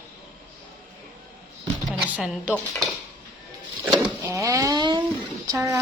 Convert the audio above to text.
Pansandok. And, tara!